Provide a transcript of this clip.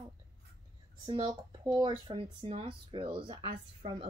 Smoke pours from its nostrils as from a